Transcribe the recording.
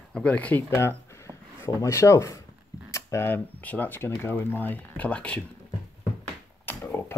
I'm going to keep that for myself. So that's going to go in my collection.